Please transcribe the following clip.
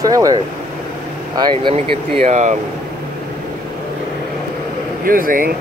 Trailer. Alright, let me get the using.